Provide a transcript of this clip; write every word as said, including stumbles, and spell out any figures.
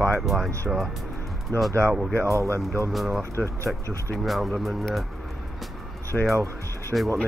Pipeline, so no doubt we'll get all them done, and I'll have to take Justin round them and uh, see how see what.